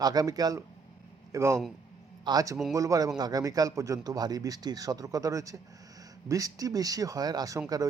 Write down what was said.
আগামীকাল এবং আজ মঙ্গলবার এবং আগামীকাল পর্যন্ত ভারী বৃষ্টির সতর্কতা রয়েছে। বৃষ্টি বেশি হওয়ার আশঙ্কা রয়েছে।